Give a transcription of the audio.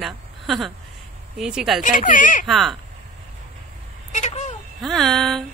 ना. हेची घालताय ती. हा हा.